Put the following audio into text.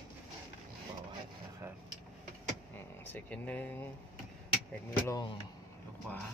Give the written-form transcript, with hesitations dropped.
ขวาไว้นะครับ เสกหนึ่ง เบรกมือลงเลี้ยวขวา